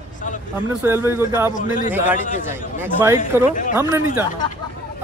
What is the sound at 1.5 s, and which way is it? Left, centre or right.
Speech, left.